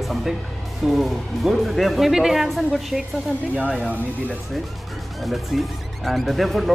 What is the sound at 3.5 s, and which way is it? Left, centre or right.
Speech, right.